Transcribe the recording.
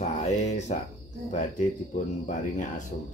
Sae sak badhe dipun paringi.